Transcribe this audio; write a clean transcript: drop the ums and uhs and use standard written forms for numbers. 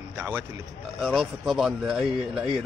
الدعوات اللي رافض طبعا لأي.